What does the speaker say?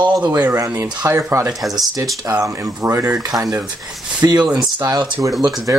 All the way around, the entire product has a stitched, embroidered kind of feel and style to it. It looks very